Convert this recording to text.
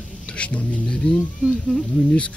թշնամիներին, նույնիսկ։